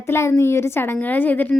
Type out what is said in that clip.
ായിരുന്നു ഈ ഒരു ചടങ്ങുകൾ ചെയ്തിട്ടുണ്ടായിരുന്നത്.